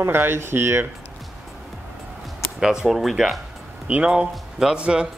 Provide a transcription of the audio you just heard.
Right here, that's what we got. You know, that's the